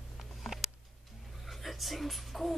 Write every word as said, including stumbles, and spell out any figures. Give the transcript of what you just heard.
That seems cool.